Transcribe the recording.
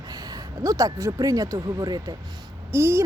Ну так вже прийнято говорити. І